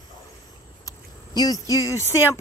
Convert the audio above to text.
You sample.